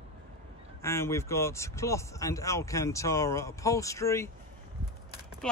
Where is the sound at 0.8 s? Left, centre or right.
Centre.